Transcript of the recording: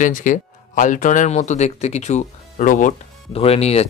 স্ট্রেঞ্জকে আলট্রনের মতো দেখতে কিছু রোবট ধরে নিয়ে যাচ্ছে।